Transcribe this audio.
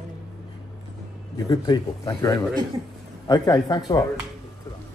You're good people. Thank you very much. Okay, thanks a lot.